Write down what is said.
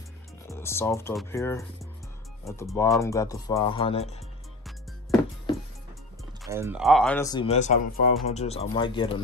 Soft up here. At the bottom, got the 500. And I honestly miss having 500s. I might get